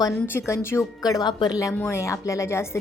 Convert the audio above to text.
पण चिकनची उकड वापरल्यामुळे आपल्याला जास्त.